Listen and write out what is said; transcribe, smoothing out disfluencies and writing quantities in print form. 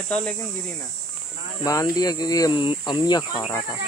तो लेकिन गिरी ना। बांध दिया क्योंकि अमिया खा रहा था।